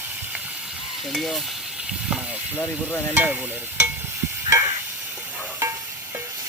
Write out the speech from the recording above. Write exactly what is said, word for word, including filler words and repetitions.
சரியோ, நாங்கள் கிளறி விடுற நல்லது போல இருக்கு.